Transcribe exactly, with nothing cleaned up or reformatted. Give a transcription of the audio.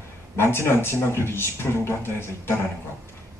많지는 않지만 그래도 이십 퍼센트 정도 환자에서 있다라는 것.